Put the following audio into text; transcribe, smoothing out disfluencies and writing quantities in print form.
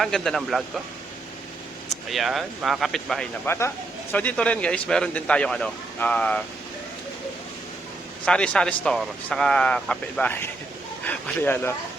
Ang ganda ng vlog ko. Ayan, mga kapitbahay na bata. So dito rin guys, meron din tayong ano, sari-sari store sa kapitbahay. Pati ano.